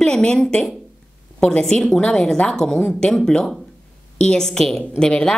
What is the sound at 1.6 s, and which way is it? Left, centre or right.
A woman's voice, centre.